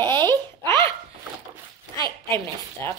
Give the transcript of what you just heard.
Ah! I messed up.